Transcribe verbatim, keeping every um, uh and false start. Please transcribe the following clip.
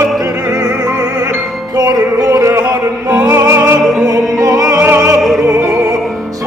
것들을 별을 노래하는 마음으로 마음으로.